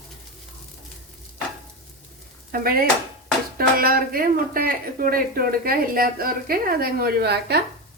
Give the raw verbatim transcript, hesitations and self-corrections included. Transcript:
അപ്പോഴേ ഇഷ്ടമുള്ളവർക്ക് മുട്ട കൂടെ ഇട്ട് കൊടുക്കുക, ഇല്ലാത്തവർക്ക് അതങ്ങ് ഒഴിവാക്കാം.